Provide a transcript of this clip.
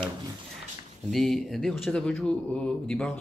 دی خو چته بجو دی باغ.